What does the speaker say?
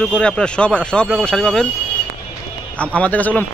করে আপনারা সব রকম শাড়ি পাবেন। আমাদের কাছে।